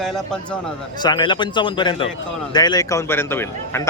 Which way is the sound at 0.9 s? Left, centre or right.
Centre.